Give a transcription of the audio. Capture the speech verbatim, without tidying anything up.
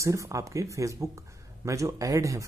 सिर्फ आपके फेसबुक में जो ऐड है।